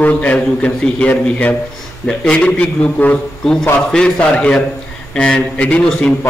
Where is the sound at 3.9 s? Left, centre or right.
Centre.